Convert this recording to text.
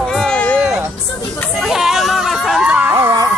Okay, I don't know where my friends are. All right.